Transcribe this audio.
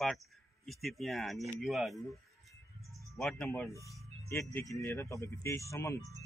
Park स्थित यहाँ हामी युवाहरू वार्ड नम्बर 1 देखि लिएर तपाईँको 23सम्म।